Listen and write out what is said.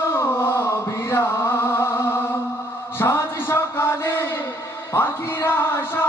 অবিরাম। সাঁঝ সকালে পাখিরা।